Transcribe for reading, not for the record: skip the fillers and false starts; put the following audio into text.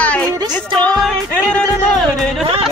This start.